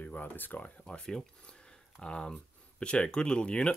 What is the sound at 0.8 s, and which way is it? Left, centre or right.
Speech, centre.